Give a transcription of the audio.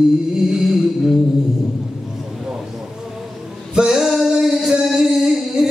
فيا ليتني.